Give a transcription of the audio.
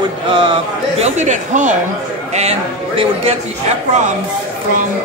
Would build it at home, and they would get the EPROMs from